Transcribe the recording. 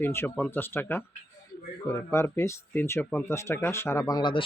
350 টাকা করে per piece, 350 টাকা সারা বাংলাদেশ।